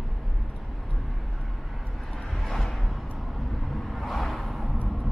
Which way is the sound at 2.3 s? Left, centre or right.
Centre.